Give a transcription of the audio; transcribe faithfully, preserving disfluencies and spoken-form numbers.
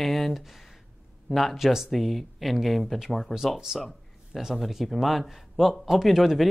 And not just the in-game benchmark results. So that's something to keep in mind. Well, hope you enjoyed the video.